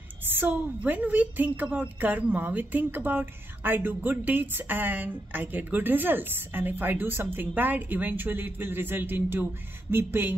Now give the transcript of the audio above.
So when we think about karma, we think about I do good deeds and I get good results. And if I do something bad, eventually it will result into me paying.